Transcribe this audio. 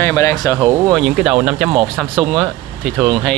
Ai mà đang sở hữu những cái đầu 5.1 Samsung á thì thường hay.